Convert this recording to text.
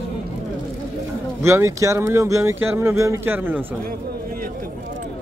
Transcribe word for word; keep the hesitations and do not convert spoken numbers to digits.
Bu ham ikki yarim million, bu ham ikki yarim million, bu ham ikki yarim million so'm.